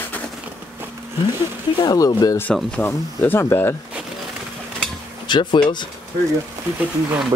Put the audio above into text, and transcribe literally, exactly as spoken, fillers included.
We got a little bit of something, something. Those aren't bad. Drift wheels. Here you go. You put these on.